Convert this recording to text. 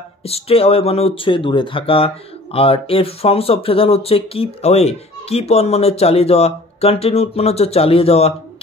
Stay away মানে হচ্ছে দূরে থাকা। আর এর forms of phrasal হচ্ছে keep away, keep on মানে চালিয়ে যাওয়া, কন্টিনিউড মানে হচ্ছে চালিয়ে যাওয়া।